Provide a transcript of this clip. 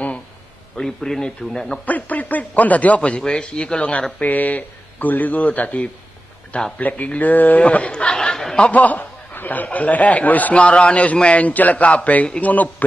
Liprine dunekno prit prit prit. Kon dadi apa sih? Wis iki lho ngarepe gol iku dadi dablek iki lho. Apa? Dablek. Wis ngarane wis mencel kabeh. Iki ngono.